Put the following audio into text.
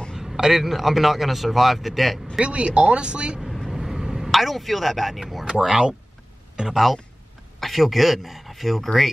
I'm not gonna survive the day. Really, honestly, I don't feel that bad anymore. We're out and about. I feel good, man. I feel great.